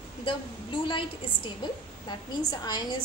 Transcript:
The blue light is stable, that means the ion is